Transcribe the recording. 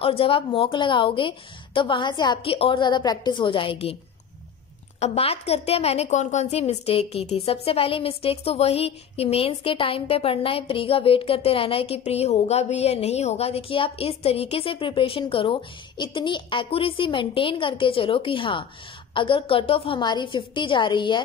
और जब आप मॉक लगाओगे तो वहां से आपकी और ज़्यादा प्रैक्टिस हो जाएगी। अब बात करते हैं मैंने कौन कौन सी मिस्टेक की थी। सबसे पहली मिस्टेक तो वही कि मेंस के टाइम पे पढ़ना है, प्री का वेट करते रहना है कि प्री होगा भी या नहीं होगा। देखिए आप इस तरीके से प्रिपरेशन करो, इतनी एक्यूरेसी मेंटेन करके चलो कि हाँ अगर कट ऑफ हमारी 50 जा रही है।